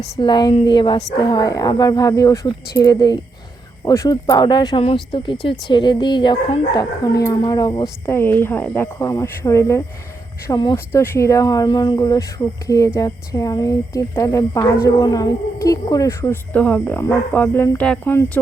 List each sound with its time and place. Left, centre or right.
0.2 s a woman's voice: centre